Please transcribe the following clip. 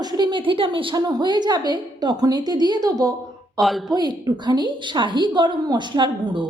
কসুরি মেথিটা মেশানো হয়ে যাবে তখন এতে দিয়ে দেবো অল্প একটুখানি শাহি গরম মশলার গুঁড়ো।